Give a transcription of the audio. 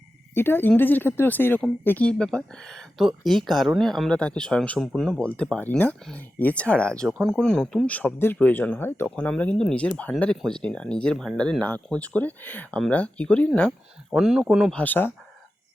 এটা ইংরেজির ক্ষেত্রেও সেই রকম একই ব্যাপার। তো এই কারণে আমরা তাকে স্বয়ংসম্পূর্ণ বলতে পারি না। এছাড়া যখন কোনো নতুন শব্দের প্রয়োজন হয়, তখন আমরা কিন্তু নিজের ভাণ্ডারে খোঁজ নিই না। নিজের ভাণ্ডারে না খোঁজ করে আমরা কী করি না, অন্য কোনো ভাষা।